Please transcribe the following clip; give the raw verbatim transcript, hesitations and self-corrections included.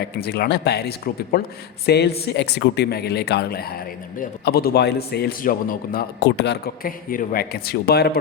വേക്കൻസികളാണ്. Paris group ഇപ്പോൾ sales executive മേഖലയിലേക്ക് ആളുകളെ ഹയർ ചെയ്യുന്നുണ്ട്. അപ്പോൾ ദുബായിൽ സെയിൽസ് ജോബ് നോക്കുന്ന കൂട്ടുകാർക്കൊക്കെ ഈ ഒരു വേക്കൻസി ഉപകാരപ്പെടും.